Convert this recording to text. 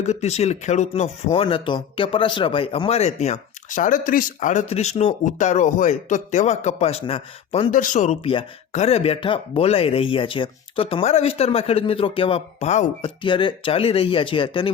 પ્રગતિશીલ ખેડૂતનો ફોન હતો કે પરાશરાભાઈ, અમારે ત્યાં 37-38નો ઉતારો હોય તો તેવા કપાસના 1500 રૂપિયા ઘરે બેઠા બોલાઈ રહ્યા છે. તો તમારા વિસ્તારમાં ખેડૂત મિત્રો કેવા ભાવ અત્યારે ચાલી રહ્યા છે તેની